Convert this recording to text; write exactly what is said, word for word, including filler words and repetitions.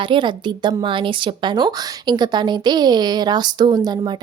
రద్దిద్దమ్మా అనేసి చెప్పాను. ఇంకా తనైతే రాస్తూ ఉందన్నమాట.